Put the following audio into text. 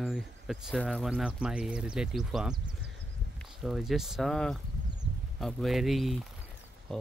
That's one of my relative farm. So I just saw a very